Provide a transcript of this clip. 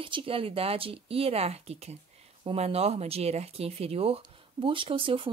Verticalidade hierárquica. Uma norma de hierarquia inferior busca o seu